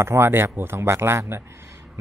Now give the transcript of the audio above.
Hoa đẹp của thằng Bạc Lan đấy.